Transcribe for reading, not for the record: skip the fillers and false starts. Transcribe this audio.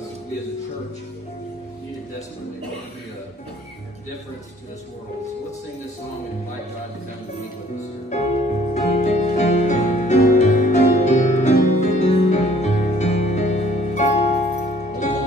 We as a church need it desperately. We want to be a difference to this world. So let's sing this song and invite God to come and meet with us here.